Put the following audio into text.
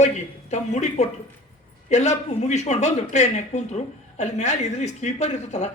ಹೋಗಿ ತಮ್ಮ ಮುಡಿ ಕೊಟ್ಟರು. ಎಲ್ಲ ಮುಗಿಸ್ಕೊಂಡು ಬಂದು ಟ್ರೈನ್ಯಾಗ ಕುಂತರು. ಅಲ್ಲಿ ಮ್ಯಾಲೆ ಇದ್ರಿ ಸ್ಲೀಪರ್ ಇರ್ತದಲ್ಲ.